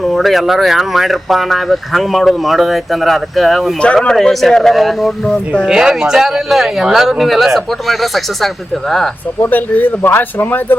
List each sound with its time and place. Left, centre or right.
0.0 s speech: centre
5.6 s speech: centre
9.4 s a man's voice: left